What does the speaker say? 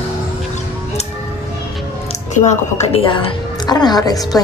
Timaha wuxuu ka dhigaa, I don't know how to explain.